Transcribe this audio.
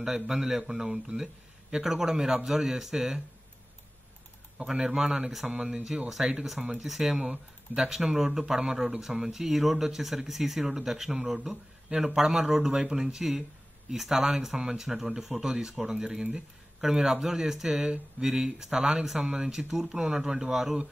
ఇబ్బంది లేకుండా ఉంటుంది. ఇక్కడ కూడా మీరు అబ్జర్వ్ చేస్తే ఒక నిర్మాణానికి సంబంధించి, ఒక సైట్కి సంబంధించి సేమ్ దక్షిణం రోడ్డు పడమర రోడ్డుకు సంబంధించి ఈ రోడ్డు వచ్చేసరికి సీసీ రోడ్డు దక్షిణం రోడ్డు. నేను పడమర రోడ్డు వైపు నుంచి ఈ స్థలానికి సంబంధించినటువంటి ఫోటో తీసుకోవడం జరిగింది. ఇక్కడ మీరు అబ్జర్వ్ చేస్తే వీరి స్థలానికి సంబంధించి తూర్పున ఉన్నటువంటి వారు